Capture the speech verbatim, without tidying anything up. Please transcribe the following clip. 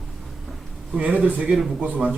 그럼 얘네들 세 개를 묶어서 완전.